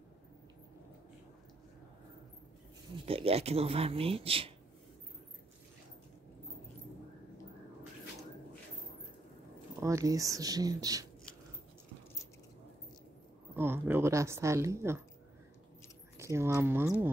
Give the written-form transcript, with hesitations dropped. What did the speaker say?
Vou pegar aqui novamente. Olha isso, gente. Ó, meu braço tá ali, ó. Aqui uma mão, ó.